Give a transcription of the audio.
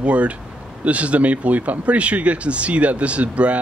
Word. This is the maple leaf. I'm pretty sure you guys can see that this is